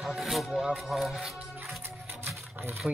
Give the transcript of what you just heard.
Isopropyl alcohol and clean.